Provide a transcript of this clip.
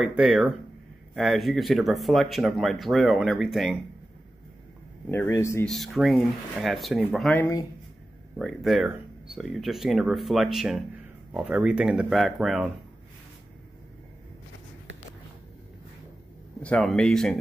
Right there, as you can see the reflection of my drill and everything. And there is the screen I have sitting behind me right there. So you're just seeing a reflection of everything in the background. That's how amazing.